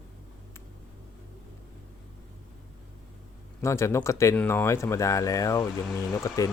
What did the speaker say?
นอกจากนกกระเต็นน้อยธรรมดาแล้วยังมีนกกระเต็น